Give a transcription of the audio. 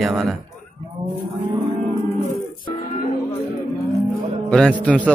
Mana. Birinchi tumsa.